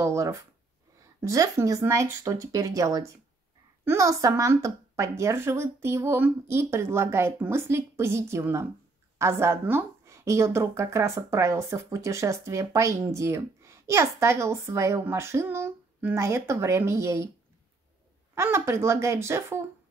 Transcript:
Долларов. Джефф не знает, что теперь делать. Но Саманта поддерживает его и предлагает мыслить позитивно. А заодно ее друг как раз отправился в путешествие по Индии и оставил свою машину на это время ей. Она предлагает Джеффу